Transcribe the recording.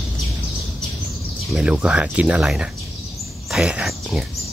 ไม่รู้ก็หากินอะไรนะ แทะเนี่ย